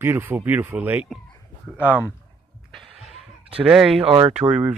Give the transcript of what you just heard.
Beautiful, beautiful lake. Today, our tour